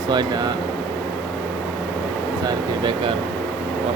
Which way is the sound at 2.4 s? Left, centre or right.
Centre.